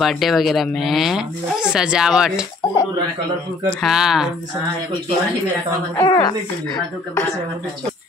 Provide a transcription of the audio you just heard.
Birthday वगैरह में सजावट। कलरफुल करके। हाँ।